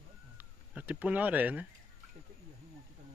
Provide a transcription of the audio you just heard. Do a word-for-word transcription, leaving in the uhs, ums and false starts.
É tipo Noré, né?